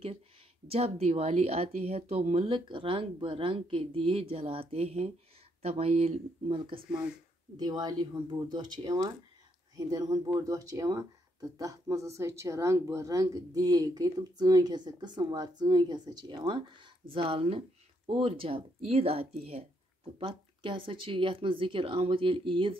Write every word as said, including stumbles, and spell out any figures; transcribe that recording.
जब दिवाली आती है तो मुल्क रंग बरंग के दिए जलाते हैं। दपान ये मुल्कस मज दिवाली हुंद बोड़ दह यिवान, हिंदन हुंद बोड़ दह यिवान, तो तथ मज हसा रंग बरंग दिए गई तम ژٲنٛگۍ हसा किस्म वार ژٲنٛگۍ हसा यिवान ज़ालनہٕ। और जब ईद आती है तो पत क्या सा यथ मज ज़िक्र आमुत ये ईद।